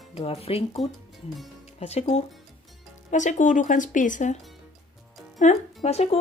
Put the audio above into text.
Du er flink gutt. Vær så god. Vær så god, du kan spise. Hæ? Vær så god.